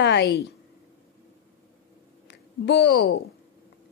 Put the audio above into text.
I. Bow.